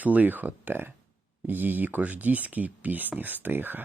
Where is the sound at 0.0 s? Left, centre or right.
Right.